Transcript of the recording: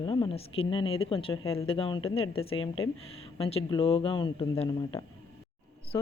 మన స్కిన్ అనేది కొంచెం హెల్త్గా ఉంటుంది. At the same time మంచి గ్లోగా ఉంటుందన్నమాట. సో.